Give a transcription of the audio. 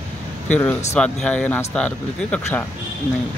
फिर स्वाध्याय नाश्ता करके कक्षा में।